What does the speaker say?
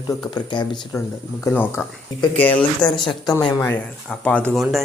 ഒക്കെ പ്രഖ്യാപിച്ചിട്ടുണ്ട്. നമുക്ക് നോക്കാം. ഇപ്പോൾ കേരളത്തിൽ തന്നെ ശക്തമായ മഴയാണ്. അപ്പോൾ അതുകൊണ്ട്.